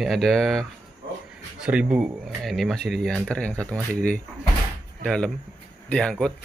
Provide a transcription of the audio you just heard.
Ini ada 1000. Nah, ini masih diantar, yang satu masih di dalam diangkut.